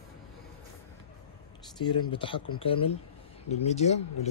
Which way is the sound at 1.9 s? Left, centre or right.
Centre.